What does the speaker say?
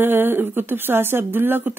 कुतुब शाह से अब्दुल्ला।